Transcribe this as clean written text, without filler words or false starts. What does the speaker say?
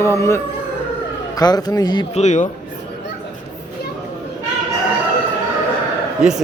Devamlı kartını yiyip duruyor. Yesin.